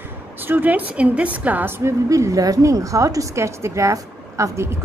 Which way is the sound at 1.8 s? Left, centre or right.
Right.